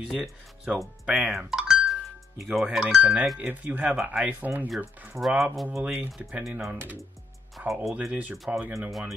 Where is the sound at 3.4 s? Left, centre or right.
Right.